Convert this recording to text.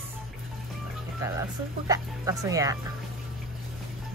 Kita langsung buka, langsung ya.